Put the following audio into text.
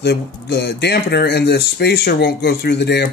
the dampener, and the spacer won't go through the